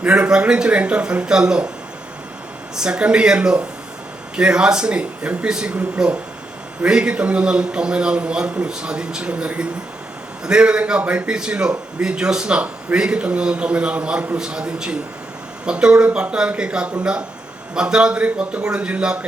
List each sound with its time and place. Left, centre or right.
0.0 s speech: centre
2.7 s speech: centre
5.7 s speech: right